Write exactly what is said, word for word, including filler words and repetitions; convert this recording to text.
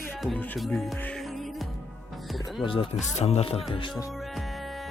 Oldukça büyük. Koltuklar zaten standart arkadaşlar.